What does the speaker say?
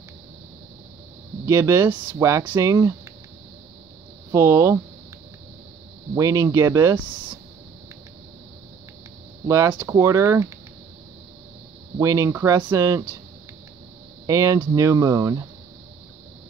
Gibbous, waxing, full, waning gibbous, last quarter, waning crescent, and new moon.